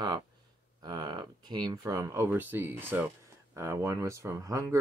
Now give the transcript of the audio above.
Top came from overseas. So one was from